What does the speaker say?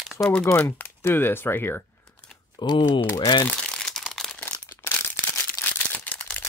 That's why we're going through this right here. Ooh, and